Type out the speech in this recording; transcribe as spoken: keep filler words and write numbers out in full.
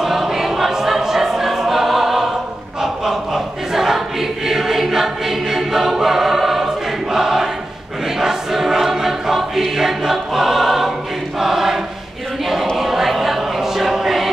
While we watch the chestnuts fall. There's a happy feeling nothing in the world can buy when they pass around the coffee and the pumpkin pie. It'll nearly be like a picture.